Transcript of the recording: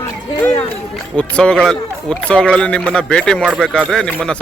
ಧ್ಯೇಯ ಆಗಿದೆ. ಉತ್ಸವಗಳಲ್ಲಿ ನಿಮ್ಮನ್ನು ಭೇಟಿ ಮಾಡಬೇಕಾದ್ರೆ ನಿಮ್ಮನ್ನು.